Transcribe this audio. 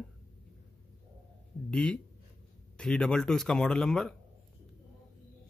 D322 इसका model number.